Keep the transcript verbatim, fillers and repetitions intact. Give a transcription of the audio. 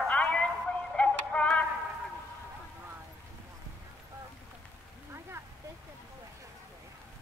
Irons, please, at the track. I got fifth and fourth.